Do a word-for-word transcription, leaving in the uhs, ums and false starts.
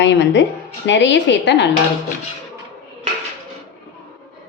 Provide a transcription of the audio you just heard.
வந்து நிறைய சேர்த்தா நல்லாயிருக்கும்.